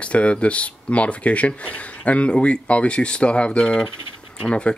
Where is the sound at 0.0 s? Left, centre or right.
Left.